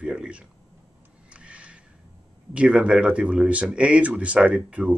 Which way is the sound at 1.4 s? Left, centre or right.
Right.